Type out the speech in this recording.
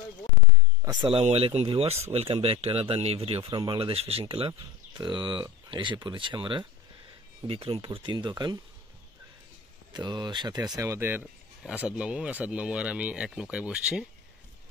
আসসালামু আলাইকুম viewers, welcome back to another new video from Bangladesh Fishing Club. তো এসে পড়েছি আমরা বিক্রমপুর তিন দোকান। তো সাথে আছে আমাদের আসাদ মামু। আসাদ মামু আর আমি এক নৌকায় বসছি।